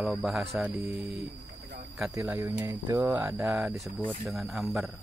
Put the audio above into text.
Kalau bahasa di Katilayunya itu ada disebut dengan amber.